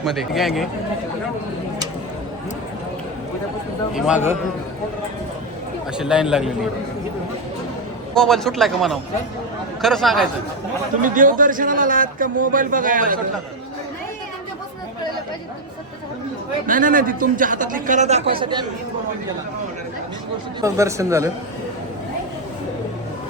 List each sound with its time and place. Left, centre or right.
0.0 s a man's voice: centre
3.9 s a man's voice: centre
6.0 s a man's voice: centre
8.1 s a man's voice: centre
11.0 s speech: right
16.6 s speech: right
20.6 s speech: centre